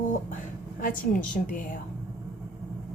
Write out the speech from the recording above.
아침 준비해요.